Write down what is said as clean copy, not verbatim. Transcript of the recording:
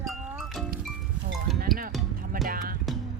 โอ้อันนั้นน่ะธรรมดา